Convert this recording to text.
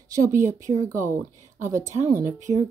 shall be of pure gold, of a talent of pure